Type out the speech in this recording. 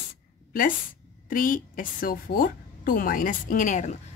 Plus 3 SO4 2- ഇങ്ങനെയായിരുന്നു.